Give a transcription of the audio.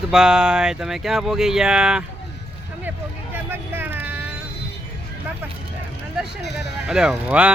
ભાઈ, તમે ક્યાં પોગી ગયા? અમે પોગી ગયા બગદાણા, બાપા સીતારામના દર્શન કરવા. અરે વાહ.